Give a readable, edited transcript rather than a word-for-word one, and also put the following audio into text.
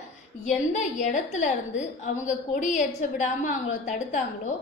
எந்த இடத்துல இருந்து அவங்க கொடி ஏற்ற விடாம அவங்கள தடுத்தாங்களோ.